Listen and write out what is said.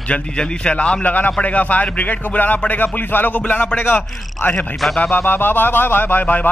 जल्दी जल्दी से अलार्म लगाना पड़ेगा, फायर ब्रिगेड को बुलाना पड़ेगा, पुलिस वालों को बुलाना पड़ेगा। अरे भाई भाई भाई भाई भाई भाई भाई भाई भाई।